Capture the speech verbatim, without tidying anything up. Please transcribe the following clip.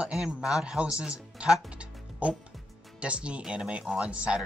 And Madhouse's Takt Op Destiny anime on Saturday.